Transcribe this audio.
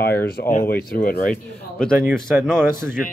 Tires all the way through it, right? But then you've said, no, this is your